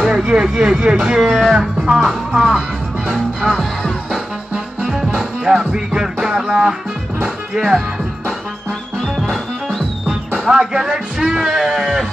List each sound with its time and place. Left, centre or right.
0.0 s speech: centre
1.2 s music: centre
1.5 s speech: centre
2.0 s music: centre
7.5 s speech: centre
9.0 s music: centre
10.5 s speech: centre